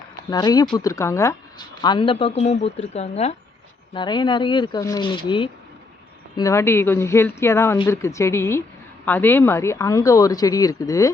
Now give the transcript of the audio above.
நிறைய பூத்துருக்காங்க. அந்த பக்கமும் பூத்துருக்காங்க. நிறைய நிறைய இருக்காங்க. இன்றைக்கி இந்த வாட்டி கொஞ்சம் ஹெல்த்தியாக தான் வந்திருக்கு செடி. அதே மாதிரி அங்கே ஒரு செடி இருக்குது.